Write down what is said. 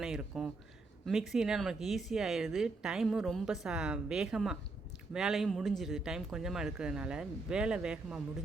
இருக்கும். மிக்சினா நமக்கு ஈஸியாகிடுது, டைமும் ரொம்ப வேகமாக வேலையும் முடிஞ்சிடுது. டைம் கொஞ்சமாக எடுக்கிறதுனால வேலை வேகமாக.